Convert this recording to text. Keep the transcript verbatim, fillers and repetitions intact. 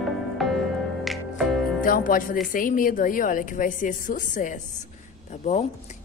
Então, pode fazer sem medo aí, olha, que vai ser sucesso, tá bom?